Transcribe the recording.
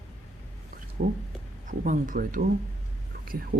그리고 후방부에도 이렇게.